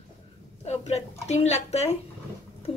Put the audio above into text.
अप्रतिम लागतंय.